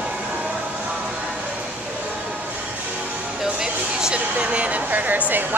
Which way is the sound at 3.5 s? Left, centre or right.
Centre.